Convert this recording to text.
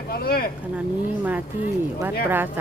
ขณะนี้มาที่วัดปราสา